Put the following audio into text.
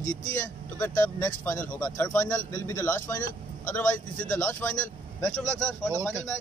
जीतती है तो फिर तब next final होगा। Third final will be the last final, otherwise this is the last final. Best of luck sir for the final match.